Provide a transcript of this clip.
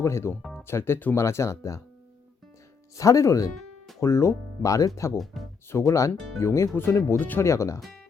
해도 절대 두말하지 않았다. 사례로는 홀로 말을 타고 속을 안 용의 후손을 모두 처리하거나.